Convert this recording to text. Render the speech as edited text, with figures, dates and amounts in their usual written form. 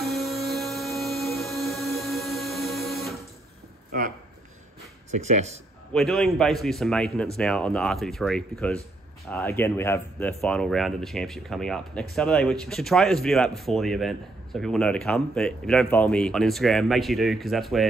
All right, success. We're doing basically some maintenance now on the R33 because, again, we have the final round of the championship coming up next Saturday, which you should try this video out before the event so people know to come. But if you don't follow me on Instagram, make sure you do, because that's where